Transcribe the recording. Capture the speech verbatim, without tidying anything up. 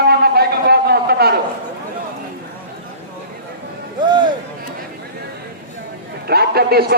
ఉన్న బైకుల కోసం వస్తున్నారు. ట్రాక్టర్ తీసుకో.